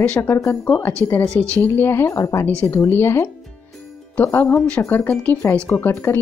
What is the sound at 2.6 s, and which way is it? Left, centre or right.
Speech, left.